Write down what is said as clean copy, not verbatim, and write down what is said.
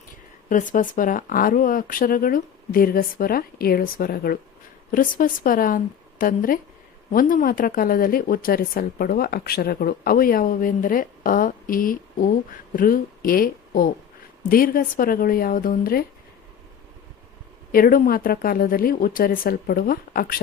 ಹ್ರಸ್ವಸ್ವರ 6 ಅಕ್ಷರಗಳು, ದೀರ್ಘಸ್ವರ 7 ಸ್ವರಗಳು. ಹ್ರಸ್ವಸ್ವರ ಅಂತಂದರೆ ಒಂದು ಮಾತ್ರ ಕಾಲದಲ್ಲಿ ಉಚ್ಚರಿಸಲ್ಪಡುವ ಅಕ್ಷರಗಳು. ಅವು ಯಾವುವೆಂದರೆ ಅ, ಇ, ಉ, ಋ, ಎ, ಓ. ದೀರ್ಘ ಸ್ವರಗಳು ಯಾವುದು ಅಂದರೆ ಎರಡು ಮಾತ್ರ ಕಾಲದಲ್ಲಿ ಉಚ್ಚರಿಸಲ್ಪಡುವ ಅಕ್ಷರ.